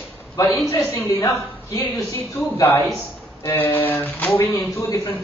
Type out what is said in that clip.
But interestingly enough, here you see two guys moving in two different